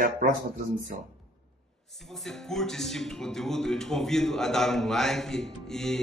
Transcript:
Até a próxima transmissão. Se você curte esse tipo de conteúdo, eu te convido a dar um like e